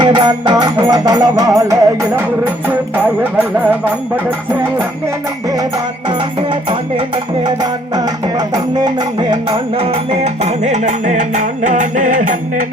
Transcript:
தான் நானே. தளவாழ இளமுறிச்சு தாயவல்ல தான் படைச்சு. தன்னே நன்னே தான் நானே, தானே நன்னே தான் நானே. தன்னே நன்னே நான் நானே, தானே நன்னே நான் நானே. தன்னே.